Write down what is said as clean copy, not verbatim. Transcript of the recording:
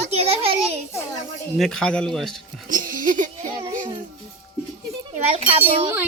কেটে ফেলিস। নে, খাওয়া চালু কর। এবার খাবো।